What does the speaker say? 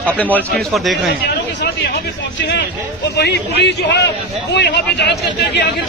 अपने mobile screen पर देख रहे हैं। हथियारों के साथ यहाँ पे पहुंचे हैं और वहीं पुलिस जो है वो यहाँ पे जांच करते हैं कि आखिर।